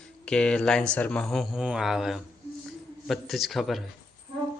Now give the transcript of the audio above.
કે લાઇનસરમાં હું હું આવે એમ, બધી જ ખબર હોય.